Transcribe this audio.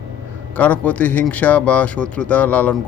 কারো প্রতি হিংসা বা শত্রুতা লালন।